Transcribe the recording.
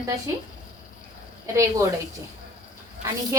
अशी रेग ओढायची आणि हे.